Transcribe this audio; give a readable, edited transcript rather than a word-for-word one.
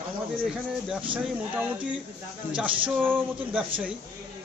আমাদের এখানে ব্যবসায়ী মোটামুটি 400 মতন ব্যবসায়ী।